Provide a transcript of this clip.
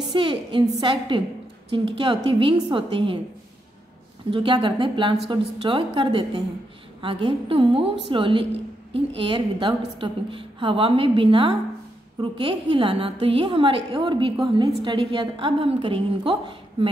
ऐसे इंसेक्ट जिनकी क्या होती है, विंग्स होते हैं, जो क्या करते हैं, प्लांट्स को डिस्ट्रॉय कर देते हैं। आगे, to move slowly in air without stopping, हवा में बिना रुके हिलाना। तो ये हमारे ए और बी को हमने स्टडी किया था। अब हम करेंगे इनको।